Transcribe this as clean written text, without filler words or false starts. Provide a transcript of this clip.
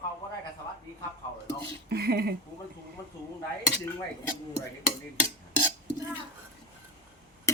เขาก็ได้กับสวัสดีครับเขาเลยเนาะ สูงมันสูงมันสูงได้ดึงไว้ก็บ่อยู่ได้เห็นบ่เล่น